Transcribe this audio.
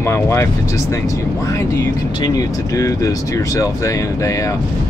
My wife just thinks, why do you continue to do this to yourself day in and day out?